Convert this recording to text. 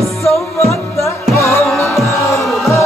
Somata.